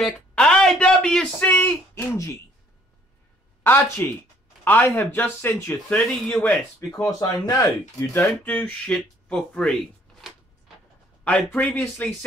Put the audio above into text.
IWC Ingie. Archie, I have just sent you 30 US because I know you don't do shit for free. I previously